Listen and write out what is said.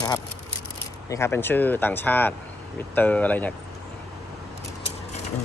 ครับ นี่ครับเป็นชื่อต่างชาติวิเตอร์อะไรเนี่ย